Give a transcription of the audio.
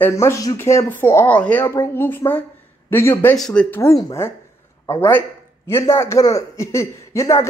As much as you can before all hell broke loose, man, then you're basically through, man. All right? You're not gonna